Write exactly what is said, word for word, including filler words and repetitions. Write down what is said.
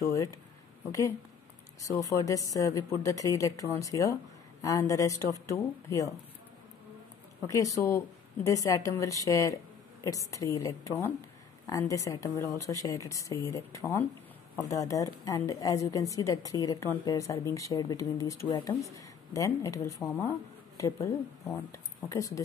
Show it. Okay, so for this uh, we put the three electrons here and the rest of two here. Okay, so this atom will share its three electron and this atom will also share its three electron of the other, and as you can see that three electron pairs are being shared between these two atoms, then it will form a triple bond. Okay, so this